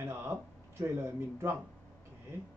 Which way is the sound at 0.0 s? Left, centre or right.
Right.